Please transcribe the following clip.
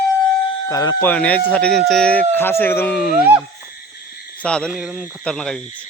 कारण पळण्यासाठी त्यांचे खास एकदम साधन एकदम खतरनाक आहे त्यांचं.